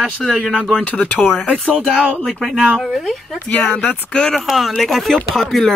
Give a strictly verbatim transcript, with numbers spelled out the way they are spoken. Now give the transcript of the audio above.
Ashley, that you're not going to the tour. It's sold out, like right now. Oh, really? That's good. Yeah, that's good, huh? Like, I feel popular.